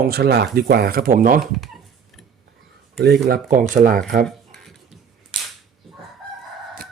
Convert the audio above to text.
องฉลากดีกว่าครับผมเนาะ เลขลับกองฉลากครับ